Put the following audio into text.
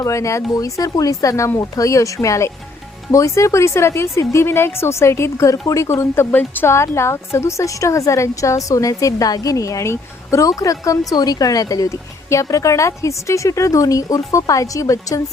आवळण्यात बोईसर पोलिसांना मोठं यश मिळालंय. बोईसर परिसरातील सिद्धिविनायक सोसायटीत घरफोडी करून तब्बल 4,67,000च्या सोन्याचे दागिने आणि रोख रक्कम चोरी करण्यात आली होती. या प्रकरणात हिस्ट्री शीटर धोनी उर्फ पाजी बच्चन.